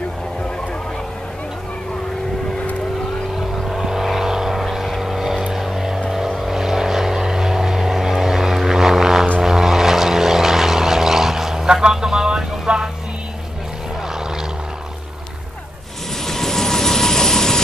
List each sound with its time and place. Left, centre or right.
3.6 s vehicle: centre
11.9 s a sound: centre
16.3 s vehicle: centre